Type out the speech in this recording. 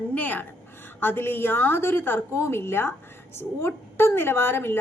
തന്നെയാണ്. അതിൽ യാതൊരു തർക്കവുമില്ല. ഒട്ടും നിലവാരമില്ല.